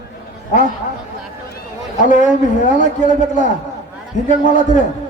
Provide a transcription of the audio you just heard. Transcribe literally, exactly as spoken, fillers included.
ಆ ಅಲ್ಲೋ, ಒಮ್ಮೆ ಹೇಳೋಣ ಕೇಳಬೇಕಲ್ಲ, ಹಿಂಗಂಗ್ ಮಾಡ್ಲತ್ತೀರಿ?